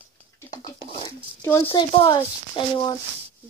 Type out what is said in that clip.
Do you want to say bye, anyone?